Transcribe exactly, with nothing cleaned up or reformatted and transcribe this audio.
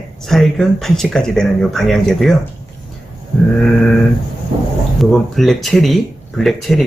살균 탈취까지 되는 요 방향제도요. 음, 요건 black cherry, black cherry.